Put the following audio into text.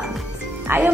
Ayo.